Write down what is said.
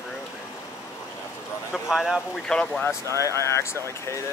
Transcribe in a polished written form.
The pineapple we cut up last night, I accidentally ate it.